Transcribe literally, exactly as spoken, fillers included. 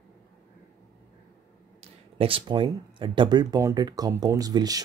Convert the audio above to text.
Next point, a double bonded compounds will show.